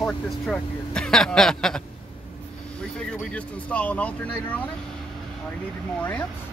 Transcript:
Park this truck here. We figured we just install an alternator on it. He needed more amps.